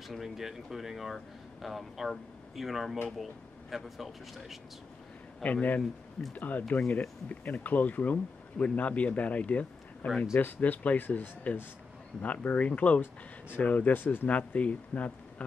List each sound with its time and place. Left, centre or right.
0.1 s speech: centre
5.4 s speech: left
14.3 s speech: left